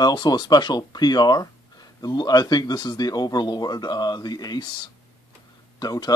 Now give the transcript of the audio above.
Also a special PR. I think this is the Overlord, the Ace Douta.